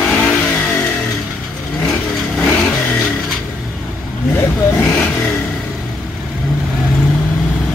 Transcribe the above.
Never.